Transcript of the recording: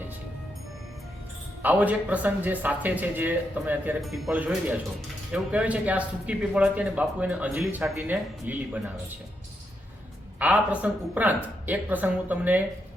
છે. આવો જ એક પ્રસંગ જે સાથે છે, જે તમે અત્યારે પીપળ જોઈ રહ્યા છો, એવું કહેવાય છે કે આ સૂકી પીપળ હતી અને બાપુ એને અંજલી છાંટીને લીલી બનાવે છે. આ પ્રસંગ ઉપરાંત એક પ્રસંગ હું તમને